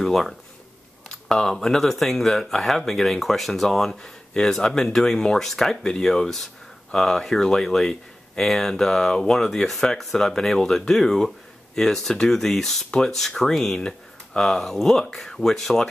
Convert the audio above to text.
Learn. Another thing that I have been getting questions on is I've been doing more Skype videos here lately, and one of the effects that I've been able to do is to do the split screen look, which a lot of